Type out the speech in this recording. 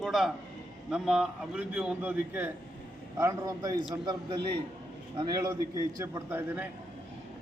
ಕೂಡ ನಮ್ಮ ಅಭಿವೃದ್ಧಿ ಹೊಂದೋದಕ್ಕೆ ಕಾರಣರು ಅಂತ ಈ ಸಂದರ್ಭದಲ್ಲಿ ನಾನು ಹೇಳೋದಕ್ಕೆ ಇಚ್ಛೆ ಪಡ್ತಾ ಇದ್ದೇನೆ.